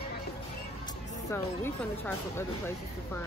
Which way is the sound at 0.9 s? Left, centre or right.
Left.